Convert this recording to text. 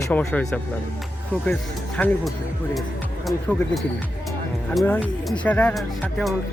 সমস্যা হয়েছে আপনার? চোখে ছানি পড়ে গেছে, আমি চোখে দেখিনি। আমি ওই ইশারার সাথে।